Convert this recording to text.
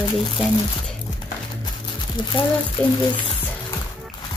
They sent the products in this.